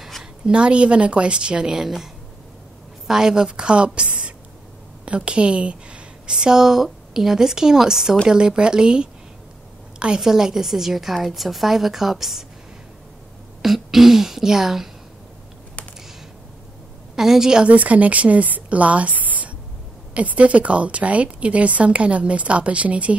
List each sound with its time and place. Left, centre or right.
0.0 s a sound: centre
0.5 s a woman's voice: right
3.1 s a woman's voice: centre
5.0 s whispering: right
6.3 s a woman's voice: centre
13.6 s speech: centre
17.1 s a woman's voice: centre
17.6 s a woman's voice: right